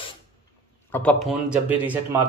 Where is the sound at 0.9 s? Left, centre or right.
Centre.